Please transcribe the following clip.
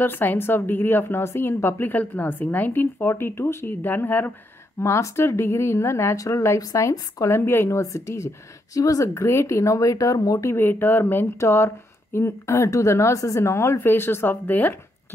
Science of degree of nursing in public health nursing. 1942, she done her master degree in the natural life science, Columbia University. She was a great innovator, motivator, mentor to the nurses in all phases of their.